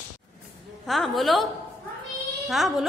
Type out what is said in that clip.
हाँ बोलो, हाँ बोलो।